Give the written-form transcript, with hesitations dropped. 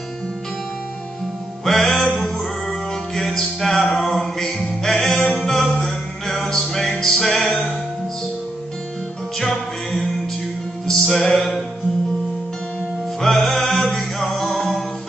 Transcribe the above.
When the world gets down on me and nothing else makes sense, I jump into the saddle and fly beyond.